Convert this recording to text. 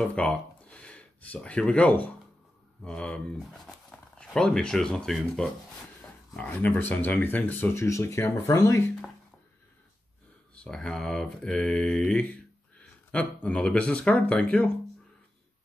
I've got. So here we go. Should probably make sure there's nothing in, but I never send anything, so it's usually camera friendly. So I have another business card, thank you.